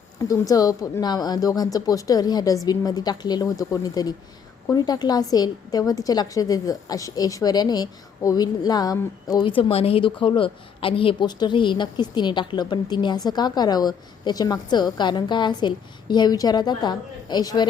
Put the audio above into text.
तुमचं नाव दोघांचं पोस्टर ह्या डस्टबिनमध्ये टाकलेलं होतं कोणीतरी. कोणी टाकलं असेल? तेव्हा तिच्या लक्षात येतं, ऐश्वर्याने ओवीचं मनही दुखावलं आणि हे पोस्टरही नक्कीच तिने टाकलं. पण तिने असं का करावं? त्याच्या मागचं कारण काय असेल? ह्या विचारात आता ऐश्वर्या.